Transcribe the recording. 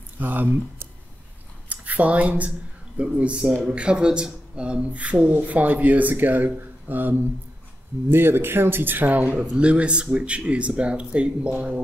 Find that was recovered 4 or 5 years ago near the county town of Lewes, which is about 8 miles.